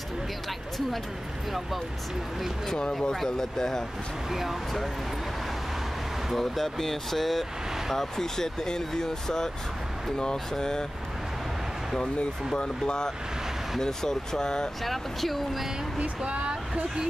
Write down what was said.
Get like 200, you know, votes. You know, 200 votes that let that happen. You know. Well, with that being said, I appreciate the interview and such. You know what I'm saying? You know, nigga from Burn the Block, Minnesota Tribe. Shout out to Q, man. P Squad, Cookie.